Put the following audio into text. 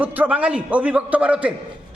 পুত্র বাঙালি অবিভক্ত ভারতের।